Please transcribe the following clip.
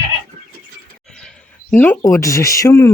Ну, отже, що ми